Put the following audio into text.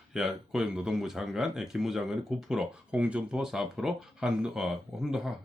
예, 고용노동부 장관, 기무장관이 9%, 홍준표 4%,